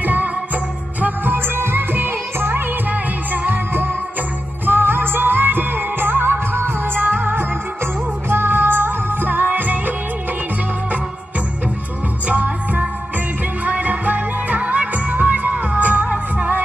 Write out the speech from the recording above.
छप्पन।